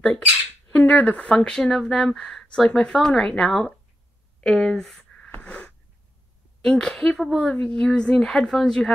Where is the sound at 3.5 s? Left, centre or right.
Centre.